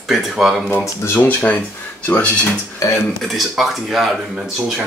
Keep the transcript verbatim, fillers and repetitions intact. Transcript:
Pittig warm, want de zon schijnt, zoals je ziet. En het is achttien graden op dit moment. De zon schijnt.